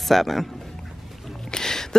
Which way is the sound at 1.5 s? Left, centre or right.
Centre.